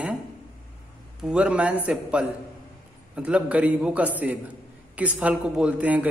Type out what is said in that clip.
हैं poor mains Apple, मतलब गरीबों का सेब। किस फल को बोलते हैं?